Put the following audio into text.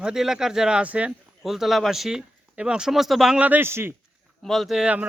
এলাকার যারা আছেন, ফুলতলাবাসী এবং সমস্ত বাংলাদেশি বলতে আমরা।